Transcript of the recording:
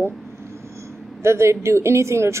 That they'd do anything to